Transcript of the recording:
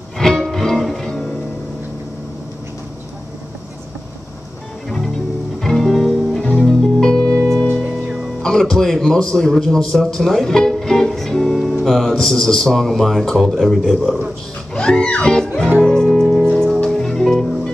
I'm going to play mostly original stuff tonight. This is a song of mine called Everyday Lovers.